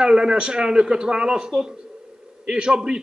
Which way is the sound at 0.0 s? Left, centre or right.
Centre.